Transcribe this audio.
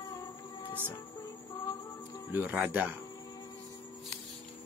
C'est ça. Le radar.